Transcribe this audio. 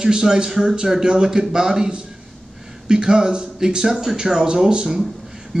Exercise hurts our delicate bodies because, except for Charles Olson,